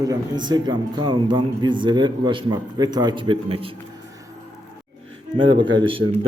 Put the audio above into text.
Hocam Instagram kanalından bizlere ulaşmak ve takip etmek. Merhaba kardeşlerim.